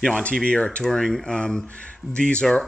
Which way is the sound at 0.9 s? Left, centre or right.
Centre.